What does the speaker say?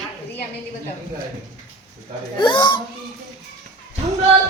રિયા મહેંદી બતાવો. જંગલ.